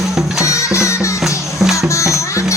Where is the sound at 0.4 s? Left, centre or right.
Left.